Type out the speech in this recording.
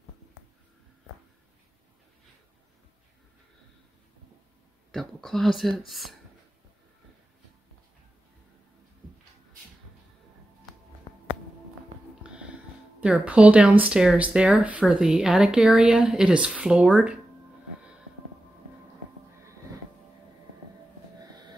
Double closets. There are pull down stairs there for the attic area. It is floored.